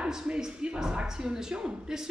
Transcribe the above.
Verdens mest idrætsaktive nation. Det